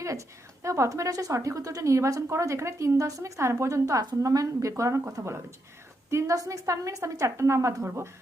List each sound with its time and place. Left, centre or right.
0.0 s a woman's voice: right